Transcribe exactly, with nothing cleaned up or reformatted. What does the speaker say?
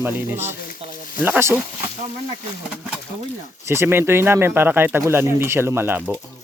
Malinis. Ang lakas oh. Sisimentohin namin para kahit tagulan hindi siya lumalabo.